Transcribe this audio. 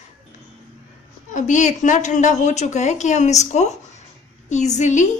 अब ये इतना ठंडा हो चुका है कि हम इसको इजीली